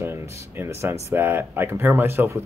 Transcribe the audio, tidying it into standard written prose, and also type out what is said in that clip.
In the sense that I compare myself with